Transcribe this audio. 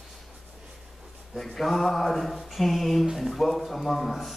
That God came and dwelt among us.